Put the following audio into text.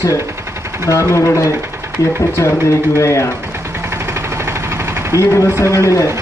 നാം ഇവിടെ എത്തിച്ചേർന്നിരിക്കുകയാണ്. ഈ ദിവസങ്ങളിൽ.